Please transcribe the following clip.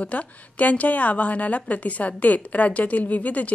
होतं. त्यांच्या या आवाहनाला प्रतिसाद देत राज्यातील विविध.